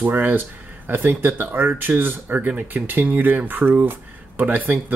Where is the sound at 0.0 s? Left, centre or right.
Right.